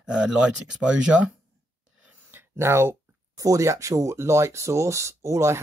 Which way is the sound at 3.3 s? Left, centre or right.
Right.